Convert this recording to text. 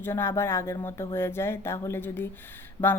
যেন আবার আগের মতো হয়ে যায়। তাহলে যদি।